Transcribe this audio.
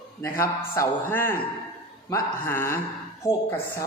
นะครับ เสาห้า มหาโภคทรัพย์